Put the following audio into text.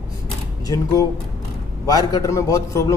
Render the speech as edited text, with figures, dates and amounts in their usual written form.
जिनको wire cutter में बहुत प्रॉब्लम।